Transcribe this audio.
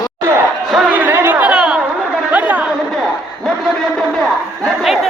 Left, left, left, left.